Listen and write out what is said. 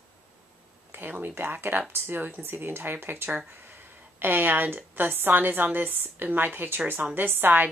Okay, let me back it up so you can see the entire picture. And the sun is on this, my picture is on this side.